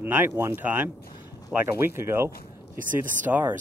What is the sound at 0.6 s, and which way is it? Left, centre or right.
Speech, right.